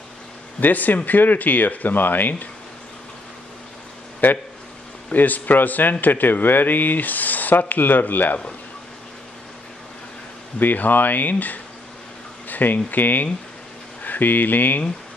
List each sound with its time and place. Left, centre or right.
0.6 s speech: left
4.2 s speech: left
10.6 s speech: left